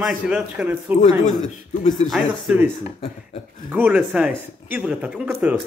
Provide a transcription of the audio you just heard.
מיינט ס'ווערט נישט קיין ארץ ישראל קיינמאל נישט. דו ביסט נישט איין זאך צו וויסן, גלות הייסט עברי טייטש אן קיין תורת.